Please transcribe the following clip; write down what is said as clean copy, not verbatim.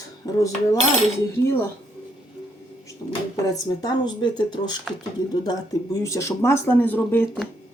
Розвела, розігріла. Що вперед сметану збити трошки, тоді додати. Боюся, щоб масла не зробити.